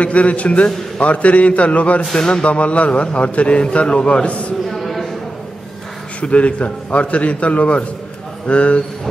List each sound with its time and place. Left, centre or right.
0.0 s a man's voice: left
2.1 s music: centre
2.4 s a man's voice: left
4.6 s a sound: centre
6.3 s a man's voice: left